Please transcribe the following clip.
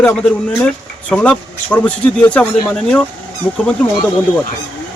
আমাদের উন্নয়নের সংলাপ কর্মসূচি দিয়েছে আমাদের মাননীয় মুখ্যমন্ত্রী মমতা বন্দ্যোপাধ্যায়।